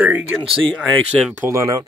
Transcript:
There you can see I actually have it pulled on out.